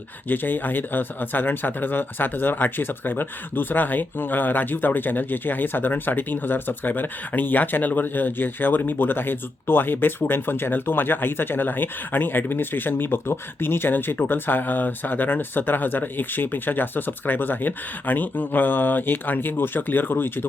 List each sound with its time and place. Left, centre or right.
0.3 s speech: left